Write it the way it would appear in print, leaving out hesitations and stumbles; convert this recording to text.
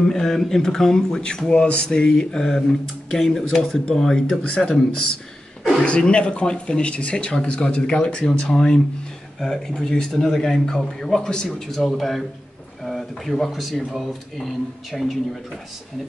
Infocom, which was the game that was authored by Douglas Adams, because he never quite finished his Hitchhiker's Guide to the Galaxy on time. He produced another game called Bureaucracy, which was all about the bureaucracy involved in changing your address. And it